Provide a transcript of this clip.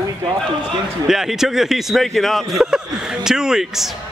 Yeah, he took the, he's making up 2 weeks.